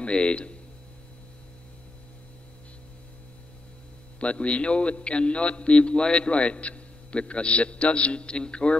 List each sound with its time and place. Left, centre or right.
0.0 s a man's voice: left
4.2 s a man's voice: left